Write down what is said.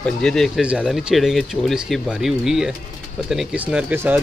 पंजे देखते ज़्यादा नहीं छेड़ेंगे, चोल इसकी भारी हुई है, पता नहीं किस नर के साथ।